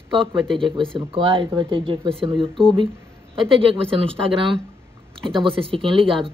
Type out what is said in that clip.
TikTok, vai ter dia que vai ser no Kwai, vai ter dia que vai ser no YouTube, vai ter dia que vai ser no Instagram. Então vocês fiquem ligados.